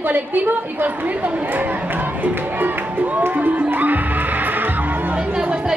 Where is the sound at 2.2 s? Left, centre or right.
Right.